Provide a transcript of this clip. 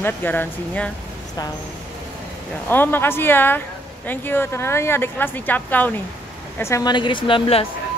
Garansinya setahun. Ya, oh makasih ya. Thank you. Ternyata ini ada kelas di Capkau nih. SMA Negeri 19.